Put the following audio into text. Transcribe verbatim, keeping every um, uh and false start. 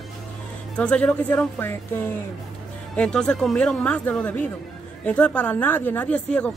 Entonces ellos lo que hicieron fue que entonces comieron más de lo debido. Entonces para nadie, nadie es ciego.